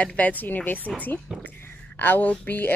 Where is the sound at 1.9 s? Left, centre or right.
Left.